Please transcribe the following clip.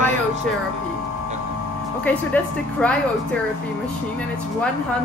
Cryotherapy. Yeah. Okay, so that's the cryotherapy machine and it's 100.